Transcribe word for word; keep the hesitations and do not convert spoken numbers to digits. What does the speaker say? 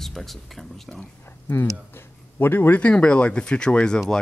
Specs of cameras now. Mm. What do what do you think about like the future ways of like?